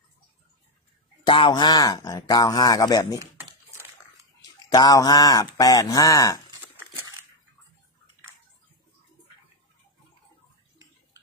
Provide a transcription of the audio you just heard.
95 95ก็แบบนี้95 85